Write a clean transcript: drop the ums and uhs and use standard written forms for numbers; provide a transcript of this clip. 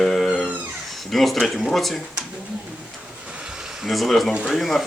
В 93-му році незалежна Україна.